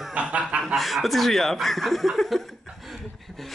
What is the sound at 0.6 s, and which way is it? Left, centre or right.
Speech, centre.